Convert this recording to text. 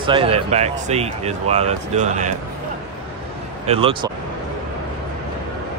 Say that back seat is why that's doing it. It looks like.